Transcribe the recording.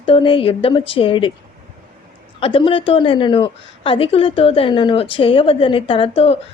యుద్ధము చేయుడి, అధములతోనైనను అధికులతోనైనను చేయవద్దని తనతో.